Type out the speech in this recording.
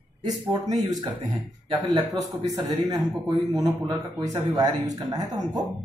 इस पोर्ट में यूज करते हैं, या फिर लेप्रोस्कोपी सर्जरी में हमको कोई मोनोपोलर का कोई सा भी वायर यूज करना है तो हमको